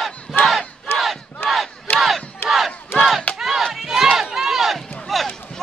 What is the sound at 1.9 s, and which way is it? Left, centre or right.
Battle cry, centre.